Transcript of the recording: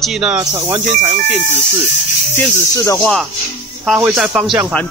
计呢，完全采用电子式。电子式的话，它会在方向盘。